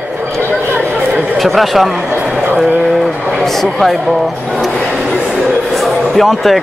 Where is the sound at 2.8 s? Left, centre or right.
Centre.